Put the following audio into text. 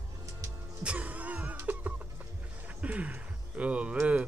Oh man.